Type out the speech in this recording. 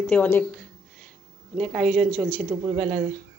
অনেক অনেক আয়োজন চলছে দুপুরবেলা।